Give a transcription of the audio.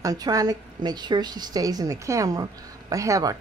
I'm trying to make sure she stays in the camera, but have a